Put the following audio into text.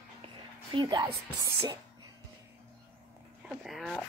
For you guys to sit. How about